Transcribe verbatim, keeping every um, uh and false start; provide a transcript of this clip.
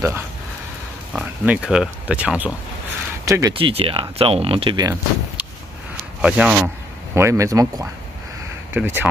的啊，那棵的墙笋，这个季节啊，在我们这边好像我也没怎么管这个墙。